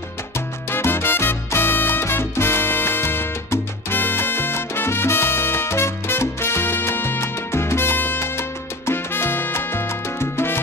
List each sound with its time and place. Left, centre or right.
0.7 s salsa music: left
10.3 s music: left